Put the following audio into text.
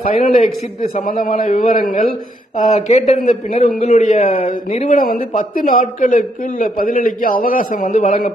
Final exit சம்பந்தமான விவரங்கள் கேட்டறிந்த பின்னர் உங்களுடைய நிறுவனம் வந்து 10 நாட்களுக்குள் பதிலளிக்க அவகாசம் வந்து வழங்க.